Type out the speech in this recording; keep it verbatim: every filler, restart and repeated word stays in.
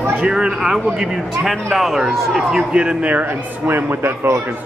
Jaren, I will give you ten dollars if you get in there and swim with that boa constrictor.